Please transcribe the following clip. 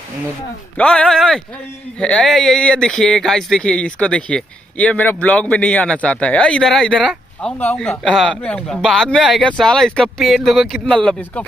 ओए ओए ओए, ये देखिए गाइस, देखिए इसको देखिए, ये मेरा ब्लॉग में नहीं आना चाहता है। इधर आ, इधर आ। आऊंगा, आऊंगा। हाँ, बाद में आऊंगा। बाद में आएगा साला। इसका पेट देखो कितना लंबा। इसका।